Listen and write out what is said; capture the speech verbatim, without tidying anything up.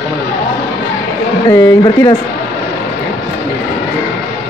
Eh, invertidas.